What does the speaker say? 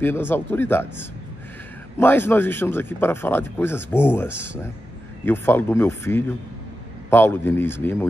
Pelas autoridades. Mas nós estamos aqui para falar de coisas boas, né? E eu falo do meu filho, Paulo Diniz Lima, o